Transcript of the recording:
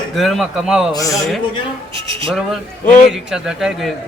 ઘરમાં કમાવા વાળો છે, બરોબર, એની રિક્ષા દટાઈ ગઈ.